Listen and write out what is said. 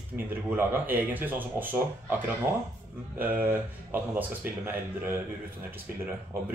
Mindre gode laga. Egentlig sånn som også akkurat nå. At man da skal spille med eldre, urutinerte spillere og